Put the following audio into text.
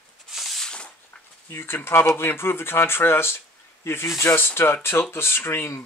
You can probably improve the contrast if you just tilt the screen